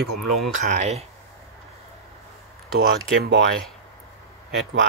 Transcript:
ผมลงขาย ตัว Game Boy Advance.